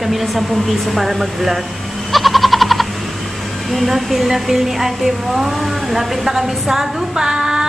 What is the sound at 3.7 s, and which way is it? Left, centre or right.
A woman's voice, centre.